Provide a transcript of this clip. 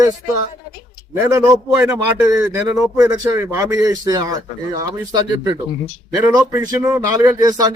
చేస్తా నెలలోపు ఆయన మాట, నెలలోపు ఎలక్షన్ హామీ ఇస్తా అని చెప్పిండు. నెలలోపు పెన్షన్ 4000 చేస్తా అని.